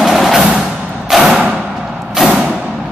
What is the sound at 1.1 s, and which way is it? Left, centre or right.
Thump, centre.